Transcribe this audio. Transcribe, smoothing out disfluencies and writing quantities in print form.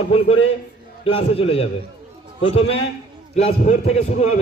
অর্পণ করে ক্লাসে চলে যাবে। প্রথমে ক্লাস 4 থেকে শুরু হবে।